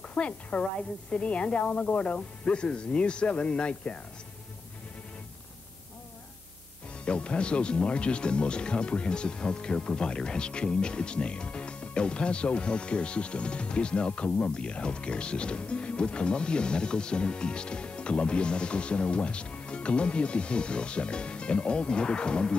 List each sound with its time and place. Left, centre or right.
0.1 s a woman's voice: left
7.1 s speech: left